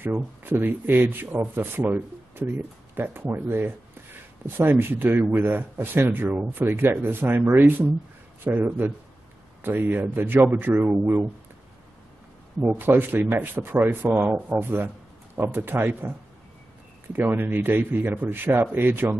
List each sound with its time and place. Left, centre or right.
0.0 s speech: right
6.6 s speech: right
12.6 s speech: right
17.1 s speech: right